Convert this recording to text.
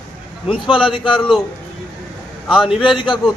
Municipal అధికారులు ఆ నివేదికకు.